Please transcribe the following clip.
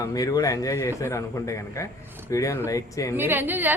మీరు కూడా ఎంజాయ్ చేశారు అనుకుంటే కనుక వీడియోని లైక్ చేయండి. మీరు ఎంజాయ్.